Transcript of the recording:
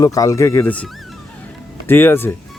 কালকে কেটেছি, ঠিক আছে।